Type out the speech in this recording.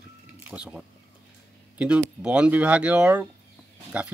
গছকত। কিন্তু বন বিভাগৰ।